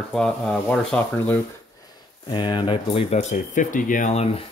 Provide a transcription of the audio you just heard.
Water softener loop, and I believe that's a 50-gallon.